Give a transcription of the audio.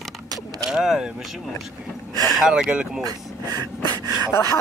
ماشي مشكل. حارة قال لك موس.